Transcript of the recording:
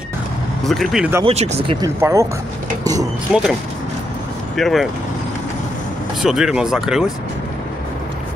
Закрепили доводчик, закрепили порог. Смотрим. Первое. Все, дверь у нас закрылась.